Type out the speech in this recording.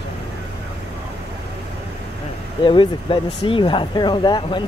Yeah, we was expecting to see you out there on that one.